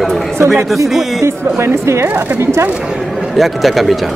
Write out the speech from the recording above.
So likelihood this Wednesday akan bincang? Ya, kita akan bincang.